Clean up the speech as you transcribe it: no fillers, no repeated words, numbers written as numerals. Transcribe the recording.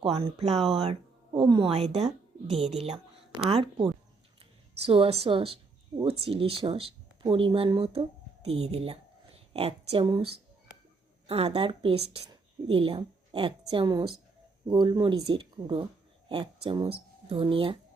Cornflour ও ময়দা দিয়ে দিলাম। আর সোয়া সস ও চিলি সস পরিমাণ মতো দিয়ে দিলাম। 1 চামচ আদার পেস্ট দিলাম, 1 চামচ গোলমরিচের গুঁড়ো, 1 চামচ ধনিয়া।